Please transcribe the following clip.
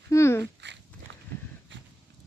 হুম।